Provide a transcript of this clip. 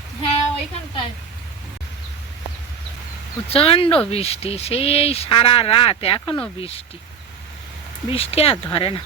হ্যাঁ, ওইখানটায়। প্রচণ্ড বৃষ্টি, সেই এই সারা রাত এখনো বৃষ্টি, বৃষ্টি আর ধরে না।